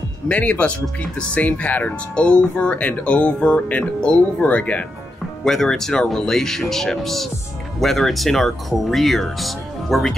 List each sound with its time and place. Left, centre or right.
0.3 s speech: centre
5.4 s speech: centre